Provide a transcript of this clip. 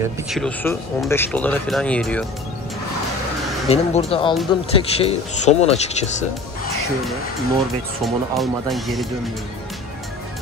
Bir kilosu 15 dolara falan geliyor. Benim burada aldığım tek şey somon açıkçası. Şöyle Norveç somonu almadan geri dönmüyorum.